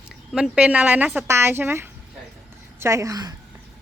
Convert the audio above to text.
มันเป็นอะไรนะสไตล์ใช่ไหม ใช่ครับ ใช่ค่ะ